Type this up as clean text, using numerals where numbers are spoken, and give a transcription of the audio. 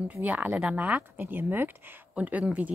Und wir alle danach, wenn ihr mögt und irgendwie die